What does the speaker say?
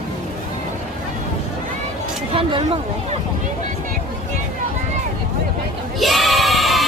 사람들 얼마고?